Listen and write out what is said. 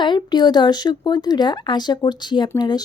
আর প্রিয় দর্শক বন্ধুরা, আশা করছি আপনারা